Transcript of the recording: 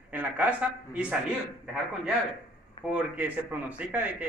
En la casa y salir, dejar con llave, porque se pronostica de que